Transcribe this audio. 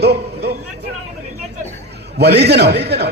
വലിയച്ഛനോ?